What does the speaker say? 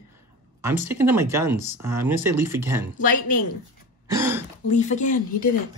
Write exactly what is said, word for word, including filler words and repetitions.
I'm sticking to my guns. Uh, I'm gonna say leaf again. Lightning. Leaf again. He did it.